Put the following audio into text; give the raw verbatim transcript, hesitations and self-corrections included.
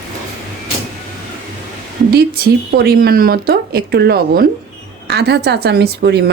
দিচ্ছি পরিমাণ মতো একটু লবণ, আধা চা চামচ পরিমাণ।